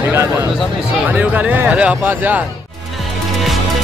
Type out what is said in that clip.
Obrigado. Deus abençoe. Valeu, galera. Valeu, rapaziada.